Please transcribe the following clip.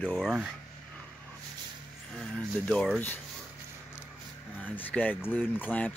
Door. The doors. I just got it glued and clamped.